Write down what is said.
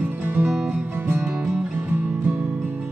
(no speech)